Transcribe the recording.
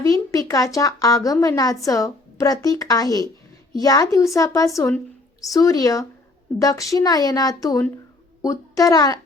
नवीन पिकाच्या आगमनाचं प्रतीक आहे. या दिवसापासून सूर्य दक्षिणायनातून.